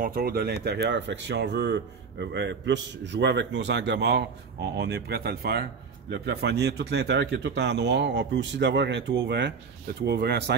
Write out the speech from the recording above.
Contrôle de l'intérieur. Fait que si on veut plus jouer avec nos angles morts, on est prêt à le faire. Le plafonnier, tout l'intérieur qui est tout en noir. On peut aussi avoir un toit ouvrant. Le toit ouvrant.